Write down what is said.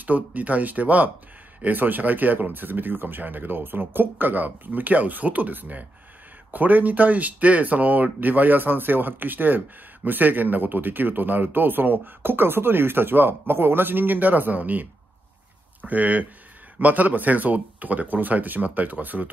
人に対しては、そういう社会契約論で説明できるかもしれないんだけど、その国家が向き合う外ですね。これに対して、そのリヴァイアサン性を発揮して、無制限なことをできるとなると、その国家の外にいる人たちは、まあこれ同じ人間であるはずなのに、まあ例えば戦争とかで殺されてしまったりとかすると。